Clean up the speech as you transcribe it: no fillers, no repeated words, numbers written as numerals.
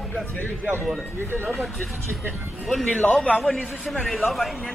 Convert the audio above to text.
不要钱就不要播了。你跟老板解释钱。问你老板，问题是现在你老板一年。